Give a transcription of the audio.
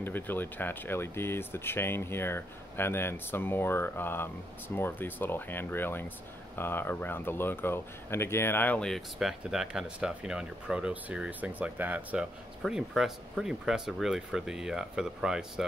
Individually attached LEDs, the chain here, and then some more of these little hand railings around the logo. And again, I only expected that kind of stuff, you know, on your Protoseries, things like that. So it's pretty impressive really for the price. So.